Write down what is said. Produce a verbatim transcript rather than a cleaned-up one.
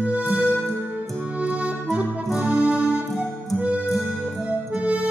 (no speech)